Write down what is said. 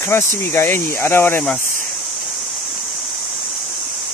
悲しみが絵に現れます。